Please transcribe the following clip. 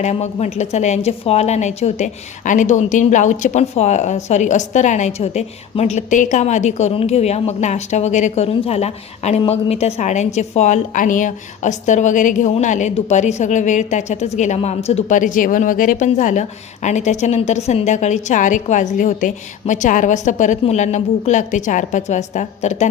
मग म्हटलं चला, यांचे फॉल आणायचे होते आणि 2-3 ब्लाऊजचे पण अस्तर आणायचे होते. म्हटलं ते काम आधी करून घेऊया. मग नाश्ता वगैरे करून झाला आणि मग मी त्या साड्यांचे फॉल आणि अस्तर वगैरे घेऊन आले. दुपारी सगळं वेळ त्याच्यातच गेला. मग आमचं दुपारी जेवण वगैरे पण झालं आणि त्याच्यानंतर संध्याकाळी 4 एक वाजले होते. मग 4 वाजता परत मुलांना भूक लागते, 4-5 वाजता, तर त्यांना.